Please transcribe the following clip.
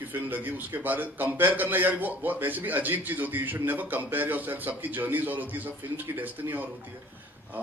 Film लगी, उसके बारे कंपेयर करना यार वो वैसे भी अजीब चीज होती है। You should never compare yourself. सबकी जर्नीज और होती है, सब फिल्म्स की डेस्टिनी और होती है।